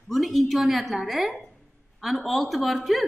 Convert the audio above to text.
Buni imkoniyatlari, ani 6 bor-ku.